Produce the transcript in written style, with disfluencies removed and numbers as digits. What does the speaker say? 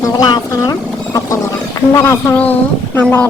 நிகழ ஆசனரும் பச்சை நிறம். கும்பராசி நண்பர்கள்.